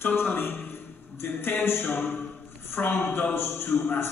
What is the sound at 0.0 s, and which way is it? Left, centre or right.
A man's voice, left.